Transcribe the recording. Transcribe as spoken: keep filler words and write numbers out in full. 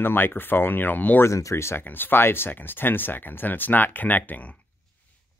The microphone, you know, more than three seconds, five seconds, ten seconds, and it's not connecting.